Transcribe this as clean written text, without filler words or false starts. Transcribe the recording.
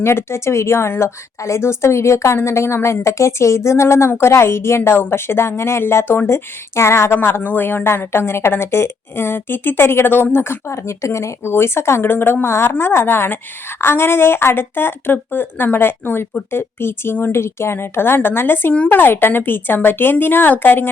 എടുത്ത് വെച്ച വീഡിയോ ആണല്ലോ. തലേ ദിവസത്തെ വീഡിയോ ഒക്കെ ആണെന്നുണ്ടെങ്കിൽ നമ്മൾ എന്തൊക്കെയാണ് ചെയ്തെന്നുള്ളത് നമുക്കൊരു ഐഡിയ ഉണ്ടാവും. പക്ഷെ ഇത് അങ്ങനെ അല്ലാത്തതുകൊണ്ട് ഞാൻ ആകെ മറന്നുപോയതുകൊണ്ടാണ് കേട്ടോ അങ്ങനെ കിടന്നിട്ട് തീത്തി തരികിടതോം എന്നൊക്കെ പറഞ്ഞിട്ട് ഇങ്ങനെ വോയിസൊക്കെ അങ്ങോട്ടും ഇങ്ങോട്ടും മാറുന്നത് അതാണ്. അങ്ങനെ ദേ അടുത്ത ട്രിപ്പ് നമ്മുടെ നൂൽപുട്ട് പീച്ചിയും കൊണ്ടിരിക്കുകയാണ് കേട്ടോ. അതാണ്ടോ നല്ല സിമ്പിളായിട്ട് തന്നെ പീച്ചാൻ പറ്റും. എന്തിനാ ആൾക്കാരിങ്ങനെ